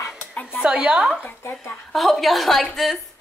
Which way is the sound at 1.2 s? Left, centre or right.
Left.